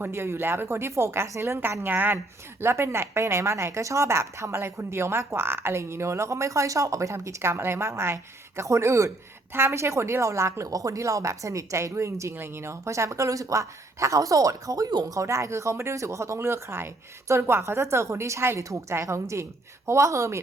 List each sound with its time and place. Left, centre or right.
0.0 s a woman's voice: right
1.9 s a woman's voice: right
2.6 s a woman's voice: right
9.5 s speech: right
9.7 s speech: right
12.3 s speech: right
12.7 s speech: right
15.2 s a woman's voice: right